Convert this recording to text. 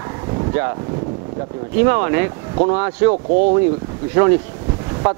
じゃあやってみましょう。今はね、この足をこういうふうに後ろに引っ張っ